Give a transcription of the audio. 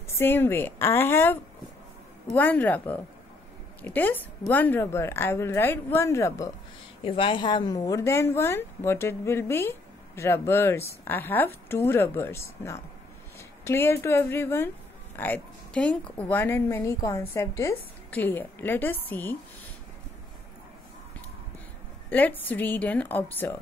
Same way, I have one rubber. It is one rubber. I will write one rubber. If I have more than one, what it will be? Rubbers. I have two rubbers now. Clear to everyone? I think one and many concept is clear. Let us see. Let's read and observe.